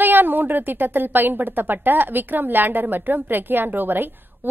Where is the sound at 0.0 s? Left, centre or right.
Right.